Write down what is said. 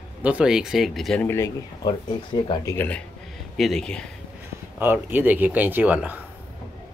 दोस्तों एक से एक डिज़ाइन मिलेगी और एक से एक आर्टिकल है। ये देखिए, और ये देखिए कैंची वाला।